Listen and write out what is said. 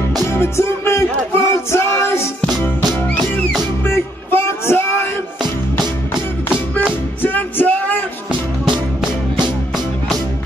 Give it to me 4 times. Give it to me 5 times. Give it to me 10 times.